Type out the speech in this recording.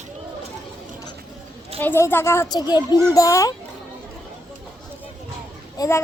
এই যে এই জায়গা হচ্ছে গিয়ে বিল দেয়। এই জায়গা।